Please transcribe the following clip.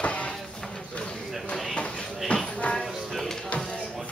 7, 8, 8 plus 2, 1.